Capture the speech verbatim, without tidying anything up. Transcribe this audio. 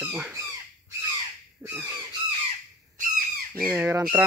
Pues. Mire, gran tramo.